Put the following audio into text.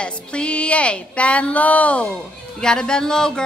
Plie, bend low. You gotta bend low, girl.